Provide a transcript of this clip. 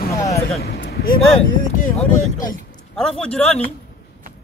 Kuna makosa gani? Eh, Ngoja kidogo. Alafu jirani.